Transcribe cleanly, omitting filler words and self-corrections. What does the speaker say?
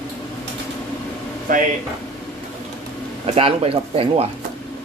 ใส่ อาจารย์ลงไปครับแป้งนัว